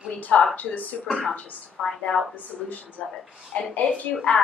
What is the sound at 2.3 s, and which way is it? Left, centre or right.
Speech, left.